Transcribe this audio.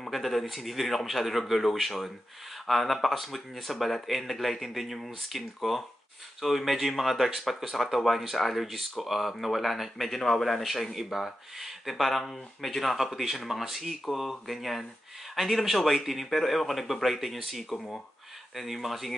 Maganda doon is hindi rin ako masyado naglo-lotion. Napaka-smooth niya sa balat and nag-lighten din yung skin ko. So, medyo yung mga dark spot ko sa katawan, yung sa allergies ko, nawala na, medyo nawawala na siya yung iba. Then parang medyo nakakaputi siya ng mga siko, ganyan. Ay, hindi naman siya whitening, pero ewan ko, nagba-brighten yung siko mo. Then yung mga siko.